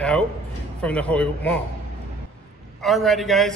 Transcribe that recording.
Out from the Hollywood Mall. Alrighty guys,